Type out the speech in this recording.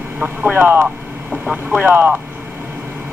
四つ小屋、四つ小屋。